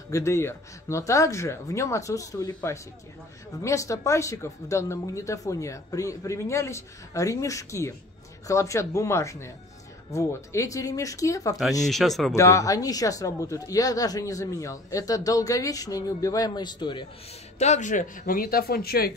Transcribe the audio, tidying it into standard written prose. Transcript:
ГДР. Но также в нем отсутствовали пасеки. Вместо пасеков в данном магнитофоне применялись ремешки, хлопчатобумажные. Вот. Эти ремешки фактически... Они и сейчас работают? Да, они сейчас работают. Я даже не заменял. Это долговечная, неубиваемая история. Также магнитофон «Чайка»